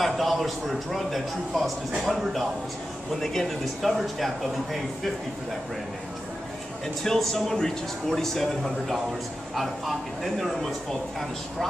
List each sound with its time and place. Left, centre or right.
0.0 s a man's voice: centre
3.2 s a man's voice: centre
7.0 s a man's voice: centre